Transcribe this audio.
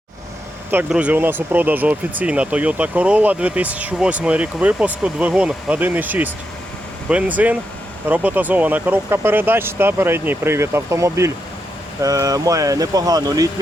Так, друзі, у нас у продажу офіційна Toyota Corolla, 2008 рік випуску, двигун 1,6 бензин, роботизована коробка передач та передній привід. Автомобіль має непогану літню.